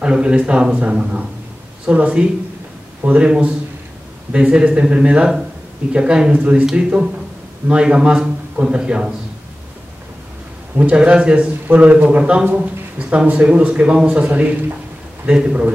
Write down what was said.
A lo que el Estado nos ha mandado. Solo así podremos vencer esta enfermedad y que acá en nuestro distrito no haya más contagiados. Muchas gracias, pueblo de Paucartambo. Estamos seguros que vamos a salir de este problema.